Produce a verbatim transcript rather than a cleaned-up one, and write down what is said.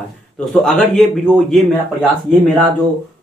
दोस्तों अगर ये वीडियो, ये मेरा प्रयास, ये मेरा जो।